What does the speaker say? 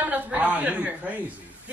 Domino's burrito pita Ah, you here. crazy.